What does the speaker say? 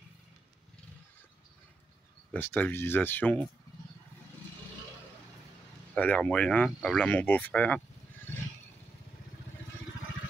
La stabilisation. Ça a l'air moyen. Ah, voilà mon beau-frère.